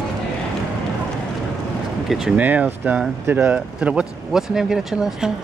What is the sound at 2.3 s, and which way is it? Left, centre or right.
Speech, centre.